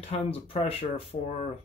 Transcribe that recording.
Tons of pressure for